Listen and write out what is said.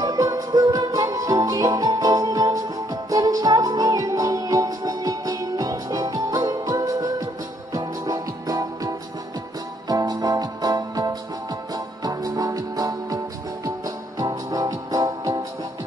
বন্ধু আমার সুখে থাকিস রোজ, তোর স্বপ্নে আমি আসবো ডেকে নিতে তোর খোঁজ।